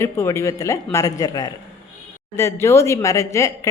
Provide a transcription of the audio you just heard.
நெருப்பு வடிவத்தில் மறைஞ்சிடுறாரு. அந்த ஜோதி மறைஞ்ச.